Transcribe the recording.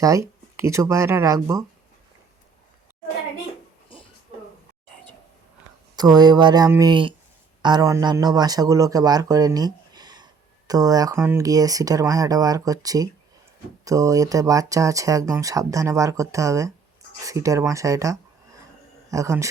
তাই কিছু পায়রা রাখবো। তো এবারে আমি আর অন্যান্য বাসাগুলোকে বার করে নিই। তো এখন গিয়ে সিটের বাসাটা বার করছি। তো এতে বাচ্চা আছে, একদম সাবধানে বার করতে হবে সিটের বাসা এটা। এখন।